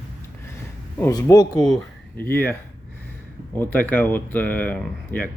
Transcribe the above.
Ну, збоку є отака от, як